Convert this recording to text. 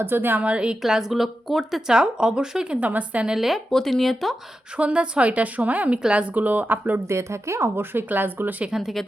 যদি আমার এই ক্লাসগুলো করতে চাও, অবশ্যই কিন্তু আমার চ্যানেলে প্রতিনিয়ত সন্ধ্যা 6টার সময় আমি ক্লাসগুলো আপলোড দিয়ে থাকি। অবশ্যই ক্লাসগুলো সেখান থেকে।